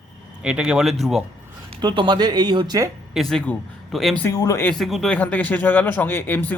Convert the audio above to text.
এটাকে বলে ধ্রুবক। তো তোমাদের এই হচ্ছে এসএকিউ। তো এমসিকিউগুলো, এসএকিউ তো এখান থেকে শেষ হয়ে গেল, সঙ্গে এমসিকিউ।